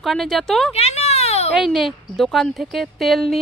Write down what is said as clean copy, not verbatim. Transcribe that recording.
দোকানে যা তো। কেন? এই নে, দোকান থেকে তেল নিয়ে।